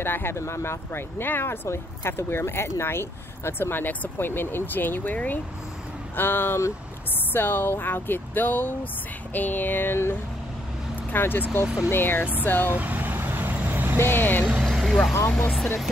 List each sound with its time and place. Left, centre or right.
0.0 s speech: left
11.6 s speech: centre
11.9 s speech: left
12.7 s vehicle: right
14.0 s speech: left
14.6 s vehicle: centre